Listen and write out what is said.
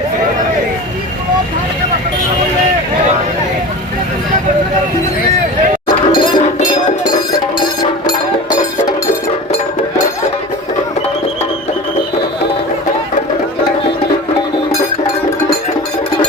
Shri ಕುಲೋದ್ಧಾರಕ ಬಸವಣ್ಣನವರಿಗೆ.